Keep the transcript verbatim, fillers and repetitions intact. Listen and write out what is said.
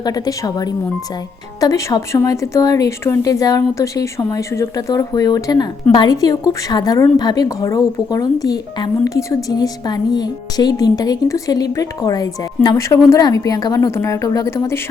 কাটাতে সবারই মন চায়। তবে সব সময়তে তো আর রেস্টুরেন্টে যাওয়ার মতো সেই সময় সুযোগটা তো আর হয়ে ওঠে না। বাড়িতেও খুব সাধারণভাবে ঘরোয়া উপকরণ দিয়ে এমন কিছু জিনিস বানিয়ে সেই দিনটাকে কিন্তু সেলিব্রেট করাই যায়। নমস্কার বন্ধুরা, আমি প্রিয়াঙ্কা, আমার নতুন আর একটা ব্লগে তোমাদের।